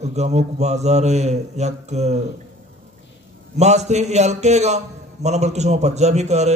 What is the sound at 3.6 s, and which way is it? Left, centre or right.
Speech, right.